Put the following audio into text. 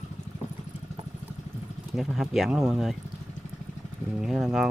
Rất là hấp dẫn luôn mọi người. Rất là ngon.